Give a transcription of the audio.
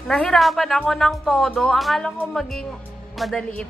Nahirapan ako ng todo. Akala ko maging madali.